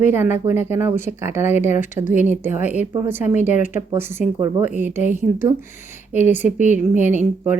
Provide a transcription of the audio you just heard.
রান্না করি না কেন অবশ্যই কাটার আগে ঢেঁড়সটা ধুয়ে নিতে হয়। এরপর হচ্ছে আমি ঢেঁড়সটা প্রসেসিং করব। এটাই কিন্তু এই রেসিপির মেন ইম্পর্টেন্ট।